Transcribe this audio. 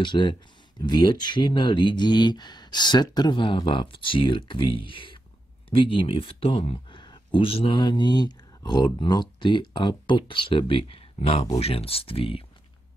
Většina lidí setrvává v církvích. Vidím i v tom uznání hodnoty a potřeby náboženství.